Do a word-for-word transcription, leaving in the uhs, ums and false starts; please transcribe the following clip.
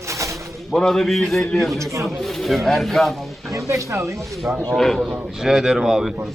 Buna da bir yüz elli yazıyorsun. Erkan. yirmi beş de alayım. Evet. Rica ederim abi.